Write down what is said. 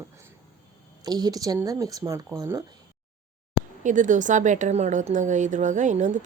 ಈ ಹಿಟ್ಟು ಚೆಂದ ಮಿಕ್ಸ್ ಮಾಡ್ಕೊಳ್ಳೋನು. ಇದು ದೋಸೆ ಬ್ಯಾಟರ್ ಮಾಡೋತ್ನಾಗ ಇದ್ರೊಳಗೆ ಇನ್ನೊಂದು.